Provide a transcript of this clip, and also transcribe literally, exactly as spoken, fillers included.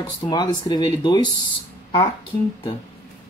Acostumado a escrever ele dois à quinta.